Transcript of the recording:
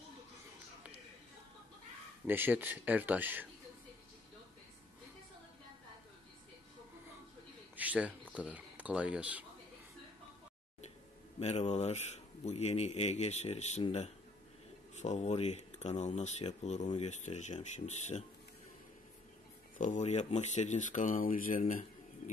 Neşet Ertaş. İşte bu kadar. Kolay gelsin. Merhabalar. Bu yeni EG serisinde favori kanal nasıl yapılır onu göstereceğim şimdi size. Favori yapmak istediğiniz kanalın üzerine.